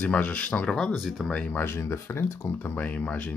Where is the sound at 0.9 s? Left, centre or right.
Centre.